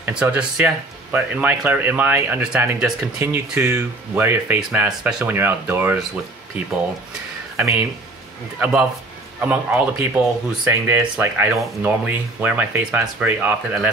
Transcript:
And so just, yeah, but in my understanding, just continue to wear your face mask, especially when you're outdoors with people. I mean, among all the people who's saying this, like, I don't normally wear my face mask very often unless